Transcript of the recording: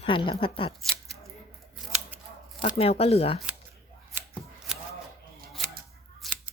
หั่นแล้วก็ตัด ฟักแมวก็เหลือ